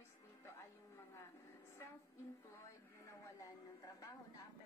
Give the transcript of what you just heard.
Dito ay yung mga self-employed na nawalan ng trabaho na.